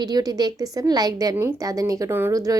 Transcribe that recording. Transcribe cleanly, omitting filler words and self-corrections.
ভিডিওটি দেখতেছেন, লাইক দেননি, তাদের নিকট অনুরোধ রইল।